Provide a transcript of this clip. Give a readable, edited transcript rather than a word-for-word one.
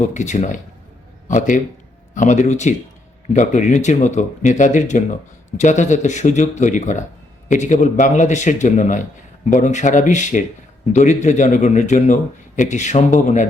কিছু নয়। অতএব আমাদের উচিত ডক্টর ইউনূসের মতো নেতাদের জন্য যথাযথ সুযোগ তৈরি করা। এটি কেবল বাংলাদেশের জন্য নয়, বরং সারা বিশ্বের দরিদ্র জনগণের জন্য একটি সম্ভাবনার।